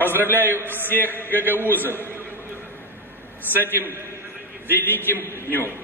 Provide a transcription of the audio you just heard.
Поздравляю всех гагаузов с этим великим днём.